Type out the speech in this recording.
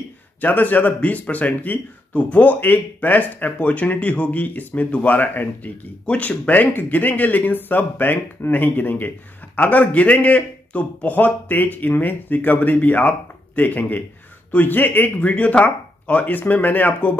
ज़्यादा से ज़्यादा 20% की, तो वो एक बेस्ट अपॉर्चुनिटी होगी इसमें दोबारा एंट्री की। कुछ बैंक गिरेंगे लेकिन सब बैंक नहीं गिरेंगे। अगर गिरेंगे तो बहुत तेज इनमें रिकवरी भी आप देखेंगे। तो ये एक वीडियो था और इसमें मैंने आपको